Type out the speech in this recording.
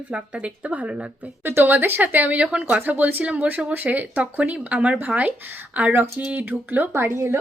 ভ্লগটা দেখতে ভালো লাগবে। তো তোমাদের সাথে আমি যখন কথা বলছিলাম বসে বসে, তখনই আমার ভাই আর রকি ঢুকলো, বাড়ি এলো।